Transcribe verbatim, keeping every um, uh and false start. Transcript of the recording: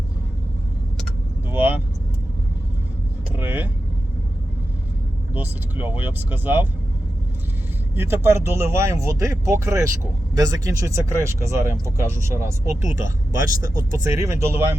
Два, три. Досить кльово, я б сказав. І тепер доливаємо води по кришку. Де закінчується кришка, зараз я вам покажу ще раз. Отута, бачите, от по цей рівень доливаємо.